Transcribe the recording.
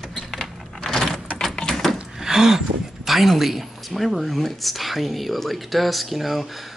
Finally! It's my room. It's tiny, but like desk, you know,